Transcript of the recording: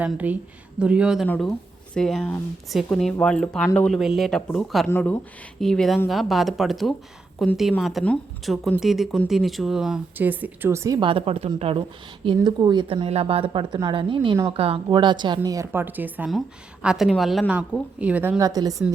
తండ్రి దుర్యోధనుడు, శకుని వాళ్ళు పాండవులు వెళ్ళేటప్పుడు కర్ణుడు ఈ విధంగా బాధపడుతూ కుంతీమాతను కుంతిని చూసి బాధపడుతుంటాడు. ఎందుకు ఇతను ఇలా బాధపడుతున్నాడని నేను ఒక గూఢచారిని ఏర్పాటు చేశాను. అతని వల్ల నాకు ఈ విధంగా తెలిసింది.